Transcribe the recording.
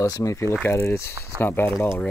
I mean, if you look at it, it's not bad at all, right?